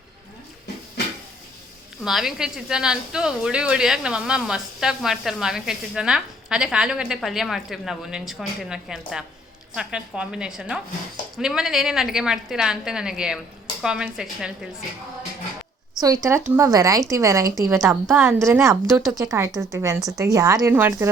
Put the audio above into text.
ಮಾವಿನಕಾಯಿ ಚಿತ್ರಾನ್ನ ಅಂತೂ ಹುಳಿ ಹುಳಿಯಾಗಿ ನಮ್ಮಮ್ಮ ಮಸ್ತಾಗಿ ಮಾಡ್ತಾರೆ ಮಾವಿನಕಾಯಿ ಚಿತ್ರಾನ್ನ. ಅದಕ್ಕೆ ಆಲೂಗಡ್ಡೆ ಪಲ್ಯ ಮಾಡ್ತೀವಿ ನಾವು ನೆಂಚ್ಕೊಂಡು ತಿನ್ನೋಕ್ಕೆ ಅಂತ. ಸಖತ್ ಕಾಂಬಿನೇಷನು. ನಿಮ್ಮನೇಲಿ ಏನೇನು ಅಡುಗೆ ಮಾಡ್ತೀರಾ ಅಂತ ನನಗೆ ಕಾಮೆಂಟ್ ಸೆಕ್ಷನಲ್ಲಿ ತಿಳಿಸಿ. ಸೊ ಈ ಥರ ತುಂಬ ವೆರೈಟಿ ವೆರೈಟಿ. ಇವತ್ತು ಹಬ್ಬ ಅಂದ್ರೇ ಹಬ್ಬದೂಟಕ್ಕೆ ಕಾಯ್ತಿರ್ತೀವಿ ಅನಿಸುತ್ತೆ. ಯಾರೇನು ಮಾಡ್ತೀರೋ.